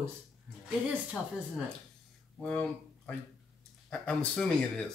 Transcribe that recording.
It is tough, isn't it? Well, I'm assuming it is.